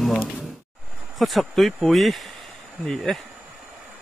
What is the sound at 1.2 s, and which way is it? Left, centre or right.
Speech, centre.